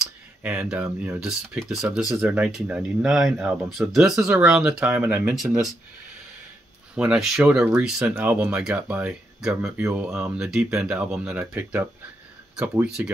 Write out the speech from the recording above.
And, you know, just pick this up. This is their 1999 album. So this is around the time, and I mentioned this when I showed a recent album I got by Government Mule, the Deep End album that I picked up a couple weeks ago.